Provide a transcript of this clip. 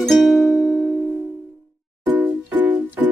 (no speech)